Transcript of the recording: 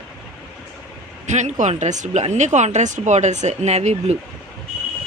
And contrast blue. అన్ని contrast borders, navy blue.